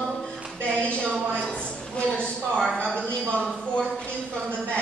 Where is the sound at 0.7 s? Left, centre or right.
Left.